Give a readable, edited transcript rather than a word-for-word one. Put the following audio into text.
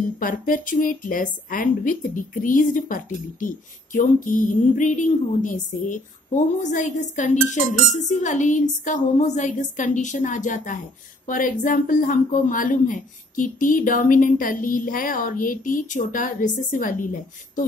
Perpetuate less and with decreased fertility, क्योंकि inbreeding होने से homozygous condition, recessive alleles का होमोजाइगस कंडीशन आ जाता है। फॉर एग्जाम्पल हमको मालूम है कि टी डोमिनेंट अलील है और ये टी छोटा रिसेसिव अलील है, तो।